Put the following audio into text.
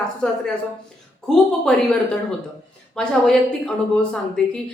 सासू सासरे असो, खूप परिवर्तन होतं. माझ्या वैयक्तिक अनुभव सांगते की.